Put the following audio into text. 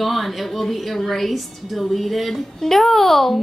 Gone. It will be erased, deleted. No.